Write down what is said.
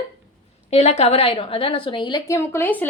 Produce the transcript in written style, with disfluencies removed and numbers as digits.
இதெல்லாம் கவர் ஆயிரும். அதான் நான் சொன்னேன், இலக்கியமுக்குள்ளேயும் சில.